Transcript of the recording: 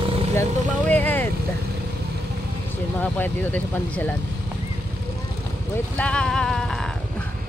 Biglang tumawid. So yun, mga kapayat, dito tayo sa Pandesalan. Wait lang.